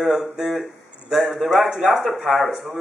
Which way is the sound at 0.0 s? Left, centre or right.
Centre.